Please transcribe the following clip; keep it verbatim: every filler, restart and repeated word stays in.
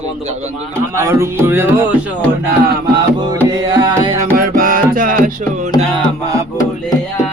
আমার রূপ সোনা মা বলে আয়, আমার বাচ্চা সোনা মা বলে।